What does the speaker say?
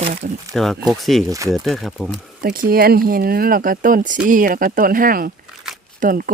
แต่ว่ากกซี่ก็เกิดเด้อครับผม ตะเคียนหินแล้วก็ต้นซีแล้วก็ต้นห้าง ต้น